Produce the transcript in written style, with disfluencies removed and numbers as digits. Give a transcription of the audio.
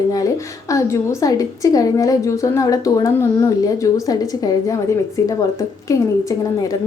കഴിഞ്ഞാൽ ആ ജ്യൂസ് അടിച്ച് കഴിഞ്ഞാൽ ജ്യൂസൊന്നും അവിടെ തൂണമെന്നൊന്നുമില്ല. ജ്യൂസ് അടിച്ച് കഴിഞ്ഞാൽ മതി, മിക്സീന്റെ പുറത്തൊക്കെ ഇങ്ങനെ ഈച്ച ഇങ്ങനെ നിരന്ന്.